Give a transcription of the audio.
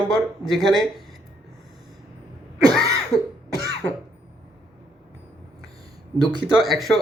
নম্বর, যেখানে দুঃখিত, 100।